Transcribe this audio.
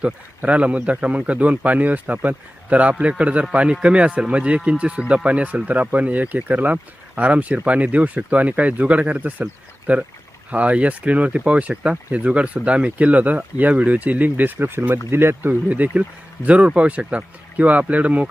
राहिला मुद्दा क्रमांक 2, पाणी व्यवस्थापन. तर आपल्याकडे जर पाणी कमी असेल, म्हणजे 1 इंचीसुद्धा पाणी असेल, तर आपण 1 एकरला आरामशीर पाणी देऊ शकतो. आणि काही जुगाड करायचं असेल तर हा या स्क्रीनवरती पाहू शकता, हे जुगाडसुद्धा आम्ही केलं होतं. या व्हिडिओची लिंक डिस्क्रिप्शनमध्ये दिली आहे, तो व्हिडिओ देखील जरूर पाहू शकता. किंवा आपल्याकडे.